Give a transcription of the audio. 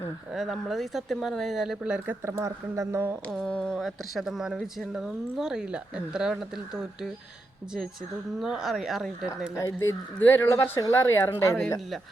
നമ്മൾ ഈ സത്യം പറഞ്ഞു കഴിഞ്ഞാൽ പിള്ളേർക്ക് എത്ര മാർക്കുണ്ടെന്നോ എത്ര ശതമാനം വിജയം ഉണ്ടെന്നോ ഒന്നും അറിയില്ല. എത്ര എണ്ണത്തിൽ തോറ്റ് ജയിച്ചതൊന്നും അറിയിട്ടിരുന്നില്ല. ഇതുവരെയുള്ള വർഷങ്ങൾ അറിയാറുണ്ടായിരുന്നില്ല. അറിയില്ല.